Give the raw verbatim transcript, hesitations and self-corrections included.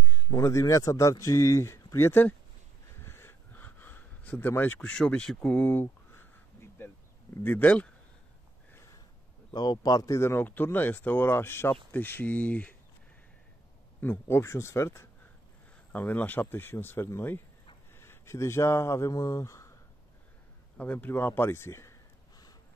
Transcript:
Bună dimineața, dragi prieteni! Suntem aici cu Șobi și cu Didel. Didel la o partidă nocturnă. Este ora șapte și... Nu, opt și un sfert. Am venit la șapte și un sfert noi și deja avem, avem prima apariție.